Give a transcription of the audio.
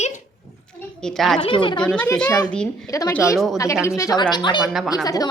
এটা আজকে ওর জন্য স্পেশাল দিন। চলো ওদিকে আমি সব রান্না বান্না বানাবো।